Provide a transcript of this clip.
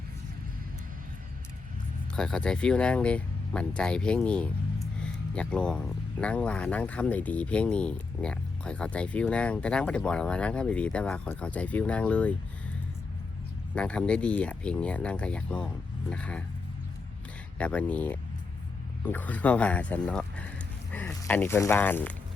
ข้อยเข้าใจฟีลนางเด้ มั่นใจเพลงนี้ อยากร้อง นางว่านางทำได้ดีเพลงนี้ เนี่ย ข้อยเข้าใจฟีลนาง แต่นางบ่ได้บอกหรอกว่านางทำได้ดี แต่ว่าข้อยเข้าใจฟีลนางเลย นางทำได้ดีอะ เพลงเนี้ย นางก็อยากร้องนะคะ แล้วบัดนี้ มีคนมาว่าฉันเนาะ อันนี้เพิ่นว่า